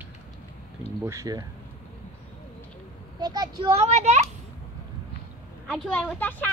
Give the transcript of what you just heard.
Thing bush here. They got draw with this. I draw with a.